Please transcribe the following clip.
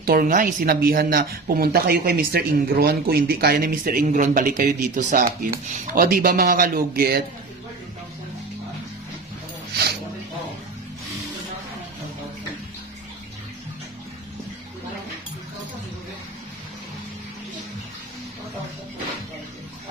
Nga, eh, sinabihan na pumunta kayo kay Mr. Ingron. Kung hindi kaya ni Mr. Ingron, balik kayo dito sa akin. O, di ba mga kalugit?